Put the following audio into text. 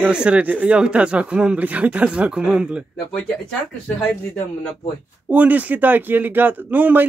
El se râde. Ia uitați-vă cum umblă, ia uitați-vă cum umblă. Înapoi, încearcă și hai să-i dăm înapoi. Unde se dai că e legat? Nu mai.